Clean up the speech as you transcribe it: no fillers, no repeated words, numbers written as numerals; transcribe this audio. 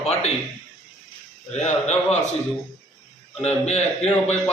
પાટી રહેવાસી છું અને મેં કિરણભાઈ.